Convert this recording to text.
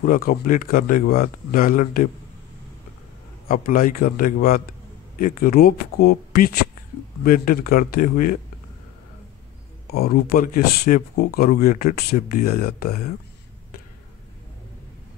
पूरा कंप्लीट करने के बाद nylon tape apply करने के बाद एक रोप को पिच मेंटेन करते हुए और ऊपर के शेप को करुगेटेड शेप दिया जाता है।